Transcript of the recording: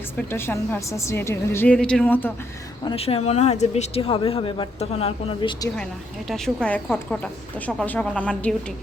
Expectation versus রিয়েলিটির মতো। অনেক সময় মনে হয় যে বৃষ্টি হবে হবে, বাট তখন আর কোনো বৃষ্টি হয় না। এটা শুকায় খটখটা। তো সকাল সকাল আমার ডিউটি।